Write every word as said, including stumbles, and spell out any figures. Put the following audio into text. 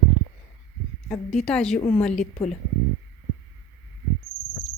अगदी ताजी उमललीत फुलं.